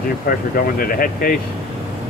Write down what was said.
Pressure going to the head case.